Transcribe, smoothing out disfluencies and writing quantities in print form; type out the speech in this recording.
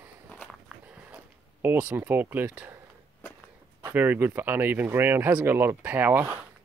Awesome forklift. Very good for uneven ground. Hasn't got a lot of power.